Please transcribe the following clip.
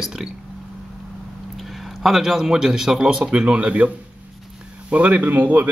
3. هذا الجهاز موجه للشرق الأوسط باللون الأبيض، والغريب بالموضوع.